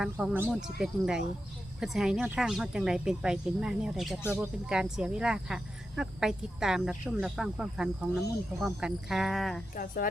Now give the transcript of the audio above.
ฝันของน้ำมนต์สิเป็นจังไดเพิ่นสิให้แนวทางเฮาจังไดเป็นไปเป็นมาแนวใดก็เพื่อบ่เป็นการเสียเวลาค่ะเฮาก็ไปติดตามรับชมรับฟังความฝันของน้ำมนต์พร้อมๆกันค่ะ กราบสวัส